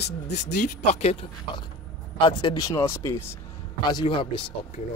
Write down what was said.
This deep pocket adds additional space as you have this up.